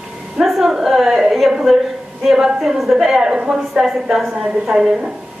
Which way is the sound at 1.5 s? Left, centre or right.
Centre.